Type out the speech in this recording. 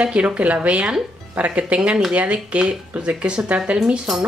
Quiero que la vean para que tengan idea de qué se trata el miso, ¿no?